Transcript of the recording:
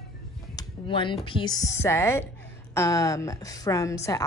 One piece set from Set.